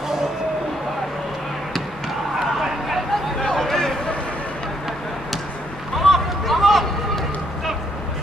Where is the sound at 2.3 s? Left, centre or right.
Centre.